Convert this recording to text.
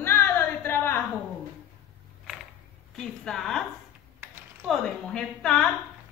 Nada de trabajo. Quizás podemos estar.